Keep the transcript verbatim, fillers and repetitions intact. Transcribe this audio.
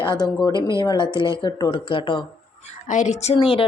അതും കൂടി ഈ വെള്ളത്തിലേക്ക് ഇട്ട് കൊടുക്കുക കേട്ടോ. അരിച്ച നീര്.